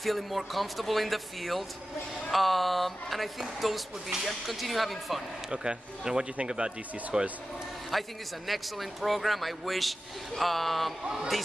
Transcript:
Feeling more comfortable in the field. And I think those would be, and continue having fun. Okay. And what do you think about DC Scores? I think it's an excellent program. I wish